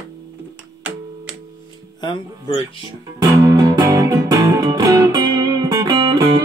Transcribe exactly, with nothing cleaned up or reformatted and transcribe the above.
And bridge.